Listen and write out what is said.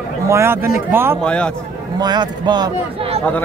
مايات ذني كبار. مايات. مايات كبار. هذا.